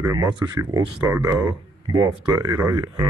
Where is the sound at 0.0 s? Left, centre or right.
Centre.